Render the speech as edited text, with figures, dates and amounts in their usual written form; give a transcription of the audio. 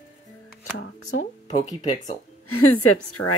Toxel. Pokepixel. Zipstrike.